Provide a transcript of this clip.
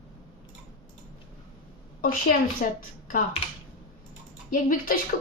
800K. Jakby ktoś kupił.